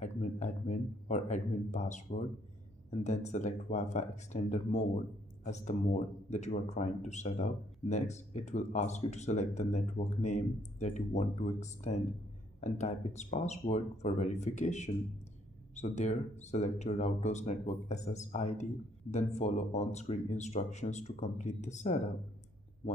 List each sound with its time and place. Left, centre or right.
0.0 s speech: left